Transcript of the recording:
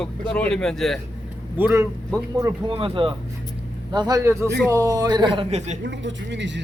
끌어올리면 이제 물을 먹물을 품으면서 나 살려줬어 이러는 거지. 울릉도 주민이지.